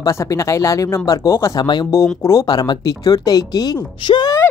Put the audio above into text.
Sa pinakailalim ng barko kasama yung buong crew para mag-picture taking. Sheesh!